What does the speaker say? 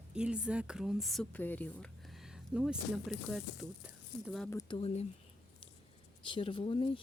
Ільза Крон Суперіор. Ну ось, наприклад, тут два бутони. Червоний.